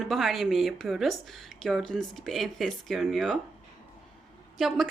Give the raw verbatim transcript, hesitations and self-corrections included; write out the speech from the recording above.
Bahar yemeği yapıyoruz. Gördüğünüz gibi enfes görünüyor. Yapmak